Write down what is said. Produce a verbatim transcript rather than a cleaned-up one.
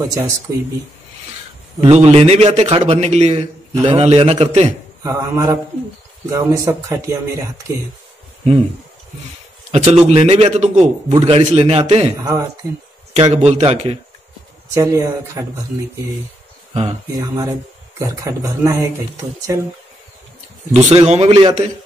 पचास कोई भी। लोग लेने भी आते हैं खाट भरने के लिए, लेना लेना करते हैं? हाँ, हमारा गांव में सब खाटिया मेरे हाथ के हैं। हम्म। अच्छा, लोग लेने भी आते तुमको, बूट गाड़ी से लेने आते हैं? हाँ, आते हैं। क्या बोलते आके? चल यार खाट भरने के। हाँ। ये हमारा घर खाट भरना है कहीं तो चल। दूसरे गांव में भी ले जाते हैं?